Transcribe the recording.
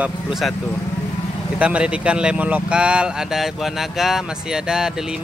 Kita meredikan lemon lokal, ada buah naga, masih ada delima.